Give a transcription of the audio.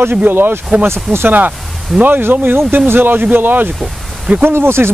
Biológico começa a funcionar. Nós homens não temos relógio biológico. Porque quando vocês